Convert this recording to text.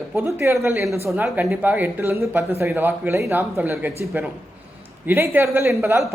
பொது தேர்தல் என்று சொன்னால் கண்டிப்பாக 8-10% வாக்குகளை நாம் தமிழர் கட்சி பெறும். இடைத்தேர்தல் என்பதால்.